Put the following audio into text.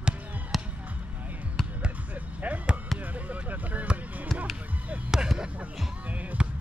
September. Yeah, but like that Tournament of Champions, like.